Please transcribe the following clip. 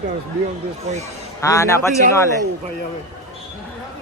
Beyond this point. હા, આના પછી નો હાલે. ભાઈ હવે.